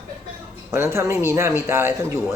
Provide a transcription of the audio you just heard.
เพราะฉะนั้นท่านไม่มีหน้ามีตาอะไรท่านอยู่